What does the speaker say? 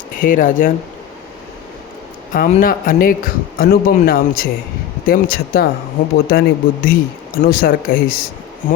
હે રાજન, આમના અનેક અનુપમ નામ છે, તેમ છતાં હું પોતાની બુદ્ધિ અનુસાર કહીશ.